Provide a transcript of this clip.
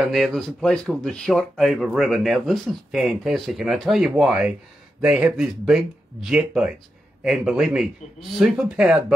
There, there's a place called the Shotover River. Now, this is fantastic, and I tell you why. They have these big jet boats, and believe me, super-powered.